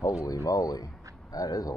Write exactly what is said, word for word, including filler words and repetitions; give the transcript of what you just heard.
Holy moly, that is a